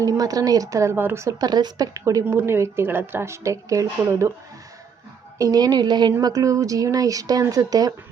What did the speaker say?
ನಿಮ್ಮ ಹತ್ರನೇ ಇರ್ತಾರಲ್ವ, ಅವ್ರಿಗೆ ಸ್ವಲ್ಪ ರೆಸ್ಪೆಕ್ಟ್ ಕೊಡಿ ಮೂರನೇ ವ್ಯಕ್ತಿಗಳ ಹತ್ರ, ಅಷ್ಟೇ ಕೇಳ್ಕೊಳ್ಳೋದು, ಇನ್ನೇನು ಇಲ್ಲ. ಹೆಣ್ಮಕ್ಳು ಜೀವನ ಇಷ್ಟೇ ಅನಿಸುತ್ತೆ.